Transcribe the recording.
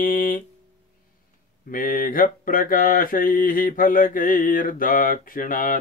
मेघप्रकाशैः फलकैर्दाक्षिणात्यैः।